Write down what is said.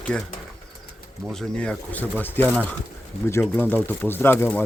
Może nie jak u Sebastiana, będzie oglądał, to pozdrawiam.